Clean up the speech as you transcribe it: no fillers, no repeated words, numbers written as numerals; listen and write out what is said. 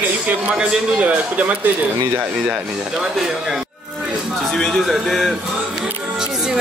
Kat UK aku makan macam tu je, pejam mata je. Ni jahat, ni jahat, ni jahat. Pejam mata je makan. Cheesy wedges ada. Cheesy.